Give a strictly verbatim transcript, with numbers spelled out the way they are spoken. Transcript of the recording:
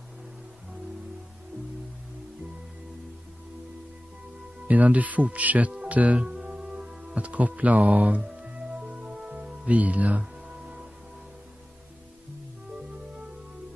Medan du fortsätter att koppla av, vila.